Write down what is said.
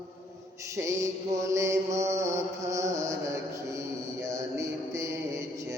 সেই কোলে মাথা রাখিয়া নিতে।